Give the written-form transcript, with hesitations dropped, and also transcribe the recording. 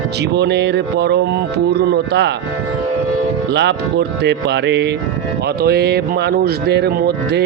জীবনের পরম পূর্ণতা লাভ করতে পারে। অতএব মানুষদের মধ্যে।